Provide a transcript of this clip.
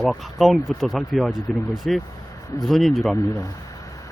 가까운 곳부터 살펴야지 되는 것이 우선인 줄 압니다.